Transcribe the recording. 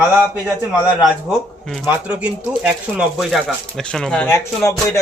মালা পেয়ে যাচ্ছে, মালার রাজভোগ, মাত্র কিন্তু 190 টাকা। 190। হ্যাঁ, 190।